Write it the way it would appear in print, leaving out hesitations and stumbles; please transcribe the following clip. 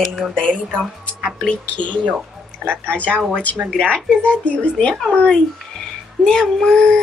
Dela, então apliquei, ó. Ela tá já ótima, graças a Deus, né, mãe? Né, mãe?